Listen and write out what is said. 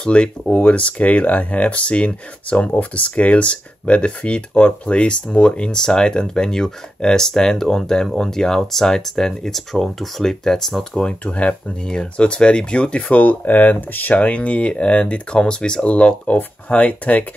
Flip over the scale. I have seen some of the scales where the feet are placed more inside, and when you stand on them on the outside, then it's prone to flip. That's not going to happen here. So it's very beautiful and shiny, and it comes with a lot of high-tech.